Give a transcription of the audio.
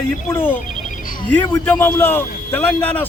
ఇప్పుడు ఈ ఉద్యమంలో తెలంగాణ.